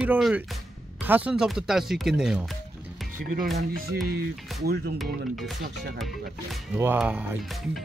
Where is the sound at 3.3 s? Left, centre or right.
Right.